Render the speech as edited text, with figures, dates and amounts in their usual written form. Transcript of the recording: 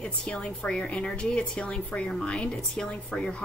It's healing for your energy. It's healing for your mind. It's healing for your heart.